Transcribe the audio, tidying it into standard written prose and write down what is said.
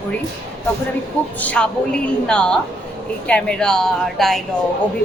করি, তখন আমি খুব সাবলীল না এই ক্যামেরা, ডায়লগ,